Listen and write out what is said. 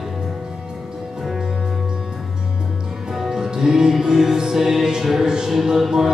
But didn't you say church should look more